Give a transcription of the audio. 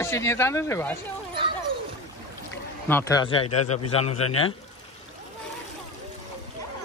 Się nie zanurzyłaś. No teraz ja idę zrobić zanurzenie.